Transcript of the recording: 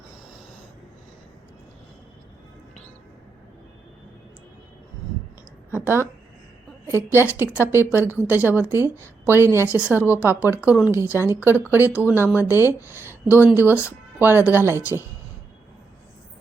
आता एक प्लॅस्टिकचा पेपर घेऊन त्याच्यावरती पळीने असे सर्व पापड करून घ्यायचे आणि कडकडीत उन्हामध्ये 2 दिवस वाळत घालायचे.